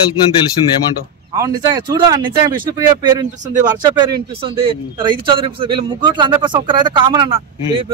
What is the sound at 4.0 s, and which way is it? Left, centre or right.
Speech, centre.